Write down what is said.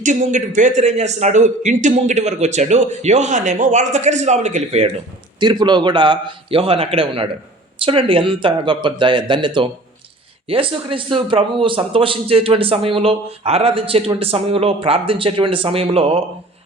ఇంటి ముంగిటి పేతురు ఏం చేస్తున్నాడు? ఇంటి ముంగిటి వరకు వచ్చాడు. యోహానేమో వాళ్ళతో కలిసి లోపలికి వెళ్ళిపోయాడు. తీర్పులో కూడా యోహాన్ అక్కడే ఉన్నాడు. చూడండి ఎంత గొప్ప ధన్యత. యేసుక్రీస్తు ప్రభువు సంతోషించేటువంటి సమయంలో, ఆరాధించేటువంటి సమయంలో, ప్రార్థించేటువంటి సమయంలో.